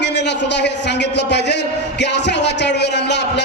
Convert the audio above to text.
सुद्धा हे सांगितलं पाहिजे की अशा वाचाळवीरांना आपल्या.